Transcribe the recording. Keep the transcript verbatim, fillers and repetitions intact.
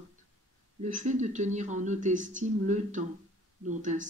Le fait de tenir en haute estime le temps dont un.